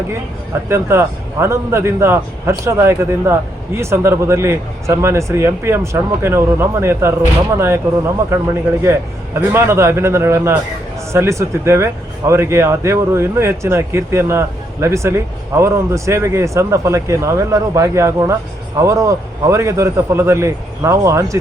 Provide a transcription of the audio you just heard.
ಅತ್ಯಂತ ಆನಂದದಿಂದ, ಹರ್ಷದಾಯಕದಿಂದ ಈ ಸಂದರ್ಭದಲ್ಲಿ ಸನ್ಮಾನ್ಯ ಶ್ರೀ MPM ಷಣ್ಮುಖಯ್ಯನವರು ನಮ್ಮ ನೇತಾರರು, ನಮ್ಮ ನಾಯಕರು, ನಮ್ಮ ಕಣ್ಮಣಿಗಳಿಗೆ ಅಭಿಮಾನದ ಅಭಿನಂದನೆಗಳನ್ನು ಸಲ್ಲಿಸುತ್ತಿದ್ದೇವೆ. ಅವರಿಗೆ ಆ ದೇವರು ಇನ್ನೂ ಹೆಚ್ಚಿನ ಕೀರ್ತಿಯನ್ನು ಲಭಿಸಲಿ. ಅವರ ಒಂದು ಸೇವೆಗೆ ಸಂದ ಫಲಕ್ಕೆ ನಾವೆಲ್ಲರೂ ಭಾಗಿಯಾಗೋಣ. ಅವರಿಗೆ ದೊರೆತ ಫಲದಲ್ಲಿ ನಾವು ಹಂಚಿ.